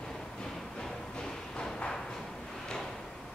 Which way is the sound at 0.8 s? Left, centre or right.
Centre.